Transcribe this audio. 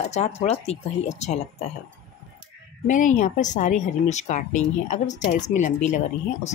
अचार थोड़ा तीखा ही अच्छा लगता है। मैंने यहाँ पर सारी हरी मिर्च काट ली है। अगर साइज़ में लंबी लग रही है उस।